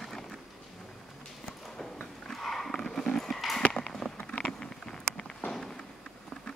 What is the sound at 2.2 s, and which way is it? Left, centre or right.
Horse, centre.